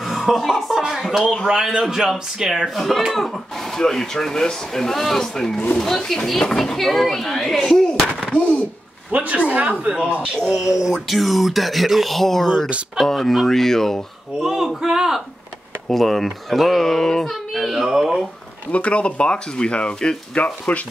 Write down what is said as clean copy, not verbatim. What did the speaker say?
Jeez, sorry. The old rhino jump scare. See, like you turn this and this thing moves. Look, it's easy carrying. Oh, nice. Ooh, ooh. What just happened? Oh, dude, that hit hard. Looks unreal. Oh, crap. Hold on. Hello? Hello? Look at all the boxes we have. It got pushed